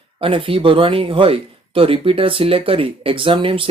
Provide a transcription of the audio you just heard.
અને ફી ભરવાની હોય તો રિપીટર સિલેક્ટ કરી એક્ઝામ નેમ.